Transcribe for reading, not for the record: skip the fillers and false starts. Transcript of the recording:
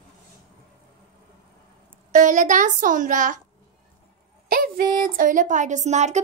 Öğleden sonra. Evet, öğle paydosunda harika.